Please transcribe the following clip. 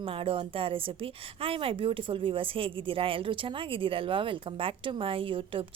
ಮಾಡುವಂಥ recipe. Hi my beautiful viewers, ಹೇಗಿದ್ದೀರಾ? ಎಲ್ಲರೂ ಚೆನ್ನಾಗಿದ್ದೀರಲ್ವಾ? Welcome back to my YouTube.